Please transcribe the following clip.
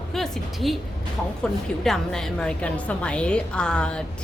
เพื่อสิทธิของคนผิวดำในอเมริกันสมัย